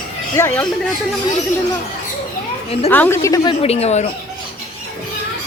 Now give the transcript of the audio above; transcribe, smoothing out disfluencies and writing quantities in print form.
അയാളുടെ ദേഹത്തെല്ലാം വന്നിരിക്കണ്ടല്ലോ. அவங்க கிட்ட போய் பிடிங்க, வரும்.